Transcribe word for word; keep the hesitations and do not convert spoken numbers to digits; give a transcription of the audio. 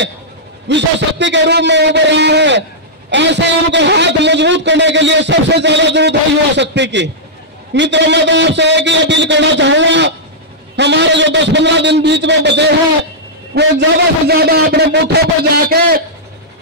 विश्व शक्ति के रूप में उभर रहा है, ऐसे उनको हाथ मजबूत करने के लिए सबसे ज्यादा जरूरत है युवा शक्ति की। मित्रों, मैं तो आपसे एक ही अपील करना चाहूंगा, हमारे जो दस पंद्रह दिन बीच में बचे हैं वो ज्यादा से ज्यादा अपने बूथों पर जाके।